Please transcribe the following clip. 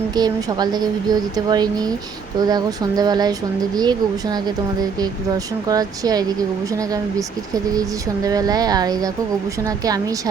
আমি সকাল থেকে ভিডিও দিতে পারিনি, তো দেখো সন্ধ্যাবেলায় সন্ধে দিয়ে গোপুসোনাকে তোমাদেরকে একটু দর্শন করাচ্ছি। আর এদিকে গোপুসোনাকে আমি বিস্কিট খেতে দিয়েছি সন্ধ্যাবেলায়। আর এই দেখো গোপুসোনাকে আমি।